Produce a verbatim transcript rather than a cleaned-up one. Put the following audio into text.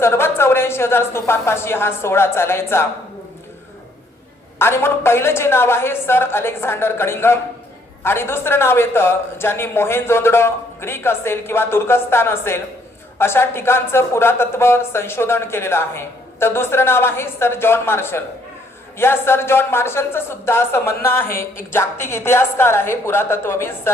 सर्व चौऱ्याऐंशी हजार स्तूपांपाशी हा सोहळा चालायचा. आणि म्हणून पहिलं जे नाव आहे सर अलेक्झांडर कनिंघम आणि दुसरं नाव येतं ज्यांनी मोहेंजोदडो, ग्रीक असेल किंवा तुर्कस्तान असेल, अशा ठिकाणचं पुरातत्व संशोधन केलेलं आहे, तर दुसरं नाव आहे सर जॉन मार्शल. या सर जॉन मार्शलचं सुद्धा असं म्हणणं आहे, एक जागतिक इतिहासकार आहे, पुरातत्वविद सर.